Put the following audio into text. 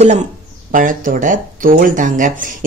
பழத்தோட தோல் தாங்க.